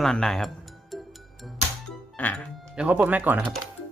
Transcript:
ลั่นได้ครับ เดี๋ยวขอปลดแม็กก่อนนะครับ